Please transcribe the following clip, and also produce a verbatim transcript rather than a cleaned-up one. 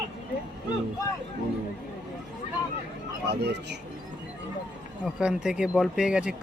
ওখান থেকে বল পেয়ে গেছে।